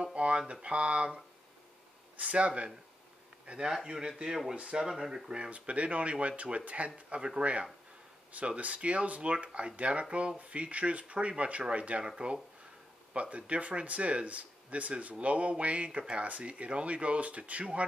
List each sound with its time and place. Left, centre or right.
0.0 s speech: right
5.5 s speech: right